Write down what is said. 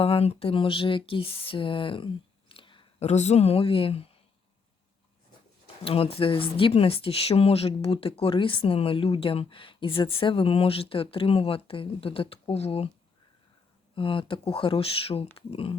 Таланти, може, якісь розумові от, здібності, що можуть бути корисними людям, і за це ви можете отримувати додаткову таку хорошу.